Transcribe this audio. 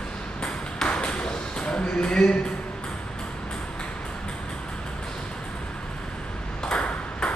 3-0。